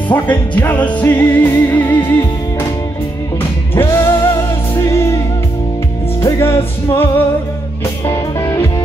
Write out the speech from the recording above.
Fucking jealousy. Jealousy, it's big as smoke.